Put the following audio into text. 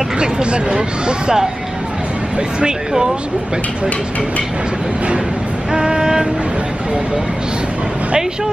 Everything's in the middle. What's that? Baked Sweet corn. Ooh, baked potatoes. What's a baked potato? Corn dogs. Are you sure?